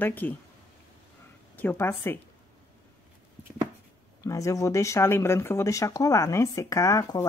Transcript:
Aqui, que eu passei. Mas eu vou deixar, lembrando que eu vou deixar colar, né? Secar, colar.